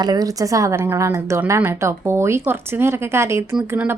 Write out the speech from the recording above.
തെറിച്ച സാധനങ്ങളാണ്. ഇതുകൊണ്ടാണ് കേട്ടോ പോയി കുറച്ച് നേരമൊക്കെ കരയത്ത് നിൽക്കുന്നുണ്ട്.